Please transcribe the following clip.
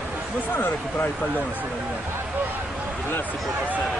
Come fanno a recuperare il pallone se va di là? Di là si può passare.